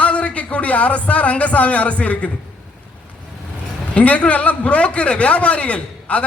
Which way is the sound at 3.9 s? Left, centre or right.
Left.